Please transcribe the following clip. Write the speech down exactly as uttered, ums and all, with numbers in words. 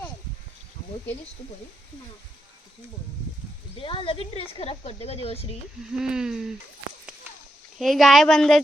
आंघोळ केलीस तू परी? लगेच ड्रेस खराब करते का देवश्री? हम्म. हे गाय बंद.